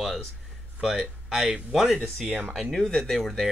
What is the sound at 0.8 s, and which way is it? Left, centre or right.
Speech, centre.